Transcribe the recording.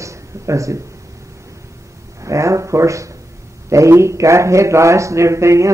I said, well, of course, they got head lice and everything else.